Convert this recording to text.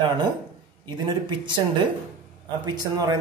ആണ്. ഇതിനൊരു പിച്ച് ഉണ്ട്. ആ പിച്ച് എന്ന് പറയുന്നത്.